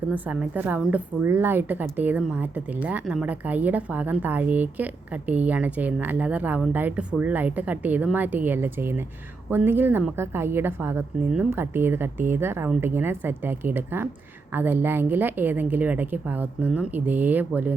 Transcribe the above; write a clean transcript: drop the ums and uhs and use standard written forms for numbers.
സമയത്ത് റൗണ്ട് ഫുള്ളായിട്ട് കട്ട് ചെയ്ത് മാറ്റത്തില്ല. നമ്മുടെ കൈയുടെ ഭാഗം താഴേക്ക് കട്ട് ചെയ്യുകയാണ് ചെയ്യുന്നത്. അല്ലാതെ റൗണ്ടായിട്ട് ഫുള്ളായിട്ട് കട്ട് ചെയ്ത് മാറ്റുകയല്ല ചെയ്യുന്നത്. ഒന്നുകിൽ നമുക്ക് കൈയുടെ ഭാഗത്ത് നിന്നും കട്ട് ചെയ്ത് കട്ട് ചെയ്ത് റൗണ്ട് ഇങ്ങനെ സെറ്റാക്കി എടുക്കാം. അതല്ല എങ്കിൽ ഏതെങ്കിലും ഇടയ്ക്ക് ഭാഗത്തു നിന്നും ഇതേപോലെ.